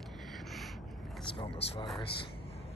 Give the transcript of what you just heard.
I can smell those fires.